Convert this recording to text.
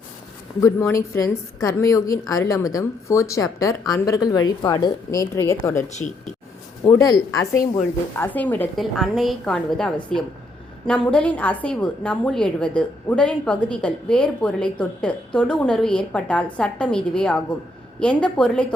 Good morning friends. கர்மயோகியின் அருளமுதம் 4th chapter அன்பர்கள் வழிபாடு நேற்றைய தொடர்ச்சி. உடல் அசையும் பொழுது அசையும் இடத்தில் அன்னையை காணுவது அவசியம். நம் உடலின் அசைவு நம்முள் எழுவது. உடலின் பகுதிகள் வேறு பொருளை தொட்டு தொடு உணர்வு ஏற்பட்டால் சட்டம் இதுவே ஆகும். எந்த பொருளை